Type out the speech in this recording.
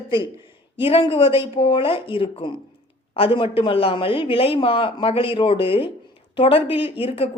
இறங்குவதை போல இருக்கும். அது மட்டுமல்லாமல் விலை மகளிரோடு தொடர்பில் இருக்க.